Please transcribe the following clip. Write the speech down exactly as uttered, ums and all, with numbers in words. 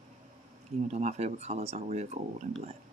Even though my favorite colors are red, gold, and black.